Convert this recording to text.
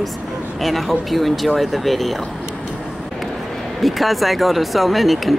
And I hope you enjoy the video. Because I go to so many